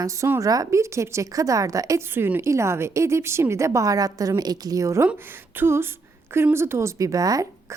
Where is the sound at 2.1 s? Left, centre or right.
Right.